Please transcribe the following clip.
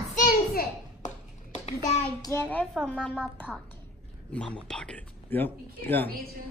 Simpson. Did I get it from Mama Pocket? Mama Pocket. Yep. Yeah.